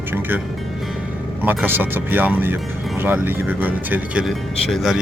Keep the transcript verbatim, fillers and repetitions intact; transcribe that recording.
Çünkü makas atıp yanlayıp ralli gibi böyle tehlikeli şeyler.